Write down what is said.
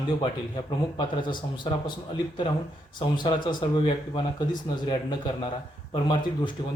पाटील ह्या प्रमुख पात्राचा संसारापासून अलिप्त राहून संसाराचा सर्वव्यापीपणा कधीच नजरेआड न करणारा परमार्थिक दृष्टिकोन.